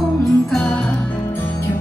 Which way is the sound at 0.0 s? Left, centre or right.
Centre.